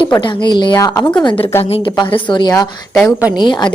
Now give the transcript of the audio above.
போட்டாங்க இல்லையா, அவங்க வந்திருக்காங்க, இங்க பாரு சூர்யா, தயவு பண்ணி.